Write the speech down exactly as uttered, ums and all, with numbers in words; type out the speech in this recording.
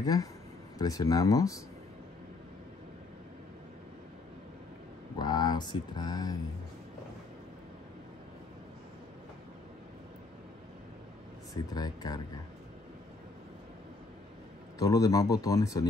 Presionamos. Wow, sí trae. Sí trae carga. Todos los demás botones son